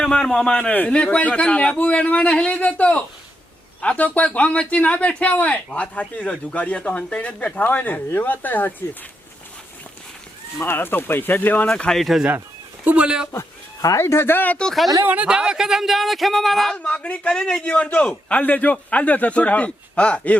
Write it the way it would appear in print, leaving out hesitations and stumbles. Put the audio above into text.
માર મોમાને. એટલે કોઈ કન લેબુ વેણવા નહીં લઈ જતો. આ તો કોઈ ગામ વચ્ચે ના બેઠ્યા હોય. વાત સાચી છે, જુગારીયા તો હંતાઈને જ બેઠા હોય ને. એ વાત સાચી. મારા તો પૈસા જ લેવાના 60,000. શું બોલ્યો? 60,000 આ તો ખાલી. એટલે મને બે વખત સમજાવવાનો ખેમા મારા. હાલ માગણી કરી નહીં જીવન તો. હાલ દેજો, હાલ દે, જતો રહો. હા, એ.